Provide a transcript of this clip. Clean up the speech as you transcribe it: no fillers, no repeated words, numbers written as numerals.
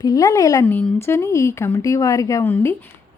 పిల్లలు ఇలా నించొని ఈ కమిటీ వారిగా ఉండి.